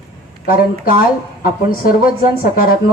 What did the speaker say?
कारण काल आपण सर्वच जण सकारात्मक.